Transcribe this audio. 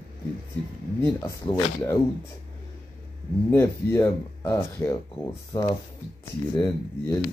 منين أصلو هاد العود؟ Neuvième آخر كورسة في ال terrain ديال.